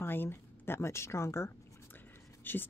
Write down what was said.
That much stronger. She's